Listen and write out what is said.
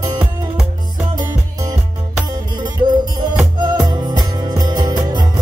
Do some of me. Here it goes.